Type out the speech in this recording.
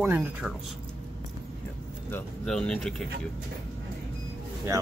Ninja Turtles. Yep. They'll ninja kick you. Yeah.